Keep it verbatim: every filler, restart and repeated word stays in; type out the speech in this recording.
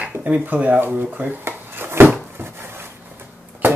Let me pull it out real quick.